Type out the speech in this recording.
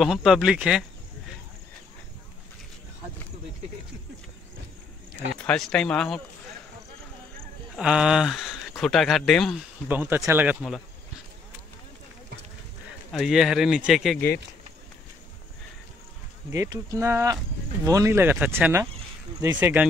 बहुत पब्लिक है। First time आ हो खूंटाघाट डैम, बहुत अच्छा लगत मोला। और ये हरे नीचे के गेट, गेट उतना वो नहीं लगत अच्छा ना, जैसे गंगा।